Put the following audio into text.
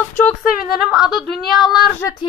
Çok sevinirim. Adı Dünyalarca TV.